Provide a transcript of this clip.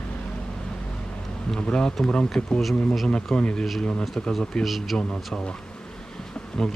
Dobra, tą ramkę położymy może na koniec, jeżeli ona jest taka zapieżdżona cała.